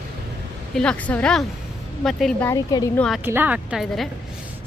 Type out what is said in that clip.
ಇಲ್ಲಿ ಹಾಕ್ಸವ್ರಾ? ಮತ್ತು ಇಲ್ಲಿ ಬ್ಯಾರಿಕೇಡ್ ಇನ್ನೂ ಹಾಕಿಲ್ಲ, ಹಾಕ್ತಾ ಇದ್ದಾರೆ.